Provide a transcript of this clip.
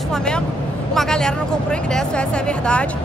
Flamengo, uma galera não comprou ingresso, essa é a verdade.